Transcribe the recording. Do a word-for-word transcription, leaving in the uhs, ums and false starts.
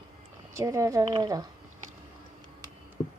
쭈르르르.